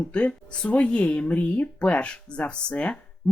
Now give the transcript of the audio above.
Своєї мрії перш за все.